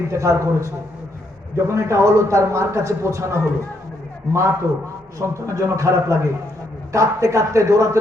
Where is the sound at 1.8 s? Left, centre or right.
Right.